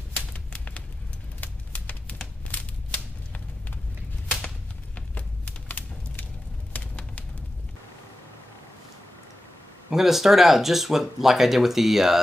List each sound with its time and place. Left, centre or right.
0.1 s typewriter: left
1.4 s a sound: left
5.7 s typewriter: left
9.8 s speech: centre